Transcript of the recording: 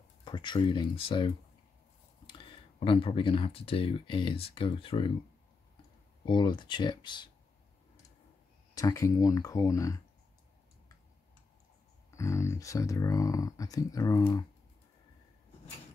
protruding. So what I'm probably going to have to do is go through all of the chips, tacking one corner. So there are, I think there are